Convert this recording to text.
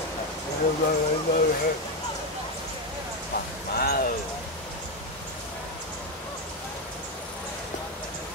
Pasmado.